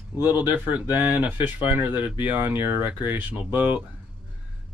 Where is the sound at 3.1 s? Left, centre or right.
Right.